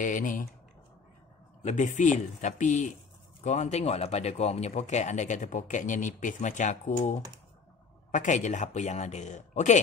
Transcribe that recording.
Ni lebih feel. Tapi korang tengoklah pada korang punya poket. Andai kata poketnya nipis macam aku, pakai je lah apa yang ada. Okey.